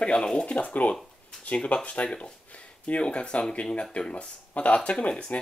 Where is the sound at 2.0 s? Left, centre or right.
Centre.